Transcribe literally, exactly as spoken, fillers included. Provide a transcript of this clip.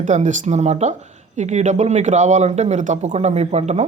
అయితే అందిస్తుందన్నమాట. ఇక ఈ డబ్బులు మీకు రావాలంటే మీరు తప్పకుండా మీ పంటను.